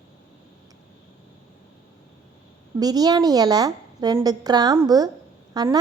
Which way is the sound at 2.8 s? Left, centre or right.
Centre.